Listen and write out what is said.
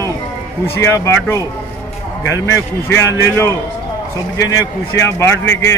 खुशियाँ बांटो, घर में खुशियाँ ले लो, सब जने खुशियाँ बांट लेके।